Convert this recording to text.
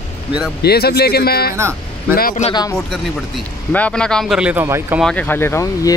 मेरा ये सब लेके मैं अपना काम रिपोर्ट करनी पड़ती। मैं अपना काम कर लेता हूँ भाई, कमा के खा लेता हूँ। ये।